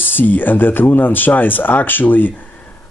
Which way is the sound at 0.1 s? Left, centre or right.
Left.